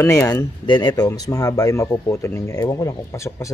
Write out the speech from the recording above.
Na yan, then ito, mas mahaba yung mapuputol ninyo. Ewan ko lang kung pasok pa sa